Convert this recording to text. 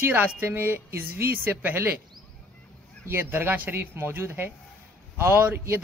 इसी रास्ते में इज़वी से पहले ये दरगाह शरीफ मौजूद है और ये।